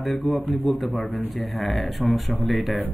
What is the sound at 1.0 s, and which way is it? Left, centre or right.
Speech, left.